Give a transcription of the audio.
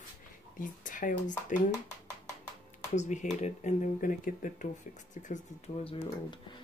the tiles thing because we hate it, and then we're gonna get the door fixed because the door is very old.